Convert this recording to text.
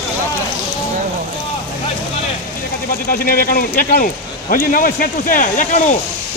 81, 82, 83, 90, 91, 91. હજી નવે સેટું છે, 91.